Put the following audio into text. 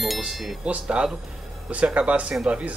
Novo ser postado, você acabar sendo avisado.